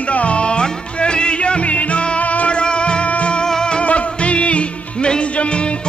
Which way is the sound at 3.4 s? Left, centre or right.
Centre.